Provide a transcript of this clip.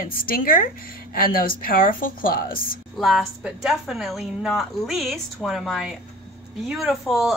Stinger and those powerful claws. Last but definitely not least, one of my beautiful